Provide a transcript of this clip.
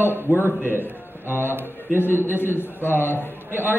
Worth It. This is. Hey, are